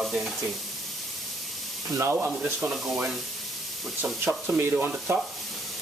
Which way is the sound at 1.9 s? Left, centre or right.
Right.